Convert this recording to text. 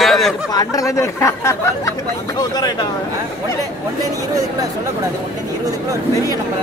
1லேருந்து 20க்குள்ள சொல்லக்கூடாது. 1லேருந்து 20க்குள்ள ஒரு பெரிய நம்பர்.